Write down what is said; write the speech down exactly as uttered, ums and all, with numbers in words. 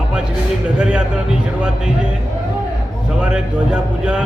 બાપાશ્રીની નગરયાત્રાની શરૂઆત થઈ છે. સવારે ધ્વજા પૂજન.